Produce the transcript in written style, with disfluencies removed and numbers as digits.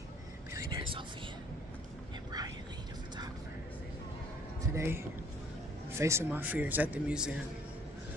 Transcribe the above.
Billionaire Sophia and Brian Lee, the photographer. Today, I'm facing my fears at the museum.